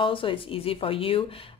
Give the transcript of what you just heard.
So it's easy for you.